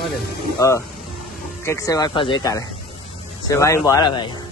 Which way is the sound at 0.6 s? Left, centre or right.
Centre.